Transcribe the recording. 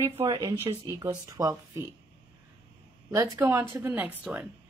34 inches equals 12 feet. Let's go on to the next one.